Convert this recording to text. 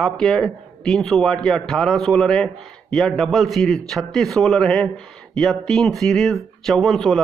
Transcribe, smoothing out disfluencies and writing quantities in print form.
आपके 300 वाट के 18 सोलर हैं, या double series 36 solar हैं, या 3 सीरीज़ 54 सोलर।